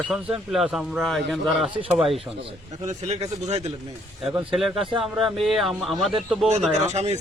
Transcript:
শুনছেন, প্লাস আমরা এখানে যারা আছি সবাই শুনছে। এখন ছেলের কাছে বুঝাই দিলেন মেয়ে? এখন ছেলের কাছে আমরা মেয়ে, আমাদের তো বউ নাই। স্বামী।